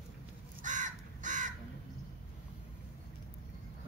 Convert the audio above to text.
(no speech)